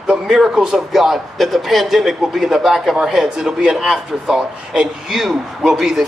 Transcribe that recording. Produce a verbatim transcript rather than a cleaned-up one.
the miracles of God, that the pandemic will be in the back of our heads. It'll be an afterthought, and you will be the